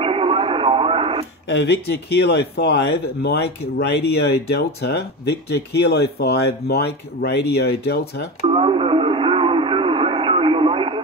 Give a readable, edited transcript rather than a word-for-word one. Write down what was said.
Victor Kilo 5, Mike Radio Delta. Victor Kilo 5, Mike Radio Delta. London Zulu 2, Victor United.